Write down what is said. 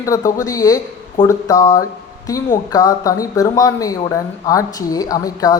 தொகுதியை கொடுத்தால் தி.மு.க. தனிப்பெரும்பான்மையுடன் ஆட்சியே அமைக்காது.